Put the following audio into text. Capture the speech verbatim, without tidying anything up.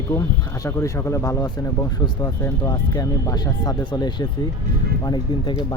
আশা করি সকলে ভালো আছেন এবং সুস্থ আছেন। তো আজকে আমি বাসার ছাদে চলে এসেছি। অনেক দিন থেকে।